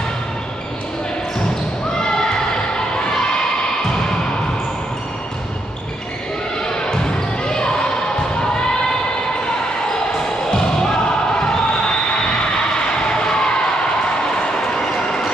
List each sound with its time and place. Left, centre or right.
2.0 s music: left
6.6 s basketball bounce: centre
10.5 s music: left
14.7 s a sound: centre